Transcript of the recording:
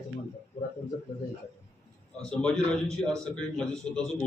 म्हणतात, पुरातन जपलं जाईल का? संभाजीराजेंशी आज सकाळी माझं स्वतःचं.